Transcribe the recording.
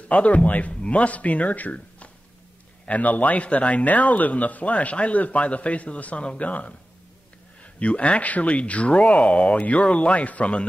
Other life must be nurtured. And the life that I now live in the flesh, I live by the faith of the Son of God. You actually draw your life from another.